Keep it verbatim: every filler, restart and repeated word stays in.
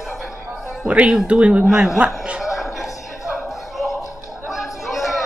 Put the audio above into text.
What are you doing with my watch?